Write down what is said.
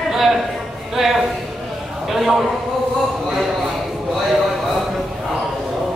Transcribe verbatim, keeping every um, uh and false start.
Cho em, cho nó vô.